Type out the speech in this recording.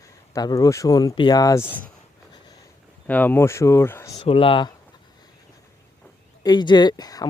তারপর রসুন, পেঁয়াজ, মসুর, ছোলা, এই যে।